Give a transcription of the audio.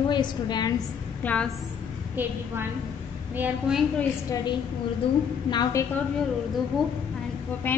Hello students, class KG1. We are going to study Urdu. Now take out your Urdu book and open.